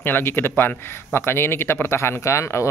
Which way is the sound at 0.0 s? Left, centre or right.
Left.